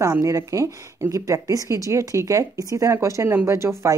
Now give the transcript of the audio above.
सामने रखें, इनकी प्रैक्टिस कीजिए, ठीक है। इसी तरह क्वेश्चन नंबर जो 5।